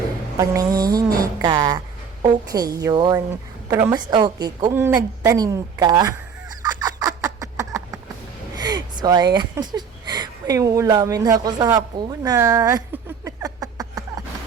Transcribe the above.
Pag nanghihingi ka, okay yun. Pero mas okay kung nagtanim ka. So, ayan. May ulamin ako sa hapunan.